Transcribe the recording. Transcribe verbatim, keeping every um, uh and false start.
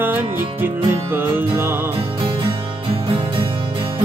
You can limp along.